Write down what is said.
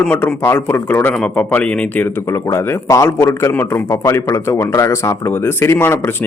மற்றும் பால் பொருட்களோட நம்ம பப்பாளி இணைத்து எடுத்துக்கொள்ளக்கூடாது. பால் பொருட்கள் மற்றும் பப்பாளி பழத்தை ஒன்றாக சாப்பிடுவது செரிமான பிரச்சனை.